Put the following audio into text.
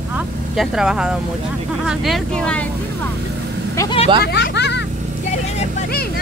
¿Ah? Que has trabajado mucho. A ver qué iba a decir, va. ¿Va? Ya viene.